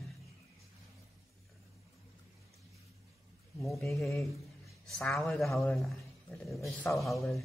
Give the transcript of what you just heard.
唔好俾佢灑開個口啦，一定要收口嘅。